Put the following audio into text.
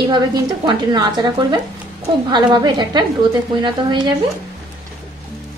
এইভাবে কিন্তু কন্টিনিউ নাড়াচাড়া করবেন, খুব ভালোভাবে এটা একটা ডোতে পরিণত হয়ে যাবে।